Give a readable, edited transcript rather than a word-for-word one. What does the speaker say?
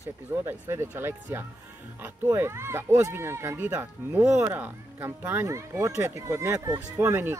Epizoda i sledeća lekcija, a to je da ozbiljan kandidat mora kampanju početi kod nekog spomenika.